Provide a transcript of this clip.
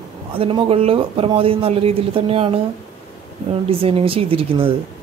അതിന്റെ മുകളിൽ പരമാവധി നല്ല രീതിയിൽ തന്നെയാണ് ഡിസൈനിങ് ചെയ്തിരിക്കുന്നത്.